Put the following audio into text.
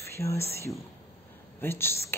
Fears you, which